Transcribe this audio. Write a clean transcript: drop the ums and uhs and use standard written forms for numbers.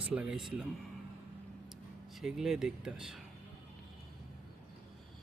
লাগাইছিলাম, সেগুলোই দেখতে আসা।